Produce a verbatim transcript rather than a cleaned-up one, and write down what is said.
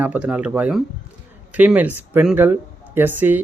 நாற்பத்தி நாலு ரூபாயும், ஃபீமேல்ஸ் பெண்கள் எஸ்சி.